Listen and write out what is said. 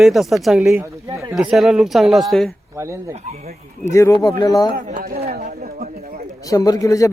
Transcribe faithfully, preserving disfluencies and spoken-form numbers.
येत असतात चांगली, दिसायला लुक चांगला असतोय. जे रोप आपल्याला शंभर किलोच्या.